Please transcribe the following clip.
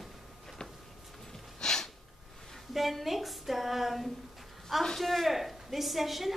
Then next, after this session,